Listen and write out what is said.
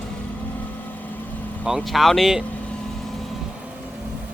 ของเช้านี้